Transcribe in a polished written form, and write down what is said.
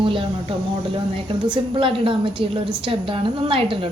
മൂലാണ് കേട്ടോ മോഡൽ വന്നേക്കുന്നത്. സിമ്പിളായിട്ട് ഇടാൻ പറ്റിയുള്ള ഒരു സ്റ്റഡാണ്, നന്നായിട്ടുണ്ട്.